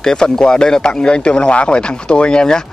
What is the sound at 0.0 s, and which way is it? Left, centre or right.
Speech, centre.